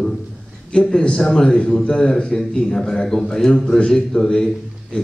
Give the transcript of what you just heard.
¿Qué pensamos la dificultad de Argentina para acompañar un proyecto de